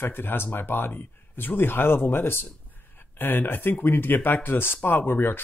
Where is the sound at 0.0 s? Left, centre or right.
Left.